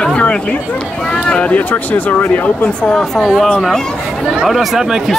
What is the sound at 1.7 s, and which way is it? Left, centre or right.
Speech, left.